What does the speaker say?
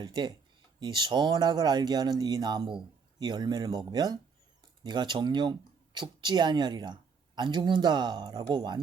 때 이 선악을 알게 하는 이 나무, 이 열매를 먹으면 네가 정녕 죽지 아니하리라, 안 죽는다라고.